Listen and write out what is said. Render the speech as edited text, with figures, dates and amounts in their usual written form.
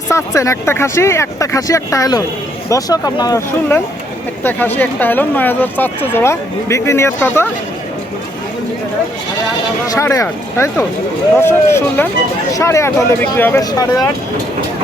চাচ্ছেন একটা খাসি, একটা খাসি, একটা হেলন। দর্শক আপনারা শুনলেন, একটা খাসি একটা হেলন 9,000 চাচ্ছে জোড়া। বিক্রি নিয়ত কত? 8.5, তাই তো? দর্শক শুনলেন, 8.5 হলে বিক্রি হবে, 8.5।